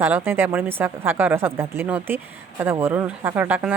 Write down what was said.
चालत नाही, त्यामुळे मी साखर रसात घातली नव्हती. आता वरून साखर टाकणार.